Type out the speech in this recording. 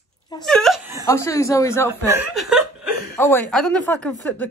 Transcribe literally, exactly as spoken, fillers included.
Yes. I'll show you Zoe's outfit. Oh wait, I don't know if I can flip the